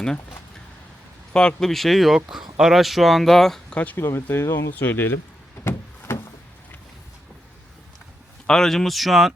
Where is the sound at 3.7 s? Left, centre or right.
Left.